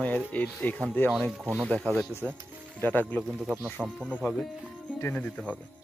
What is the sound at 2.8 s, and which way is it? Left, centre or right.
Speech, left.